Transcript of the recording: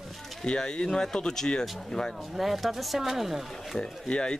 E aí não é todo dia que vai, não? Não é toda semana, não. É. E aí